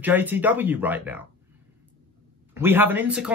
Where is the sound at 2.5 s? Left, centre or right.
Centre.